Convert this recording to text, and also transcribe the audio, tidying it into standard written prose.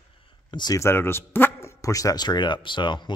And see if that'll just push that straight up. So we'll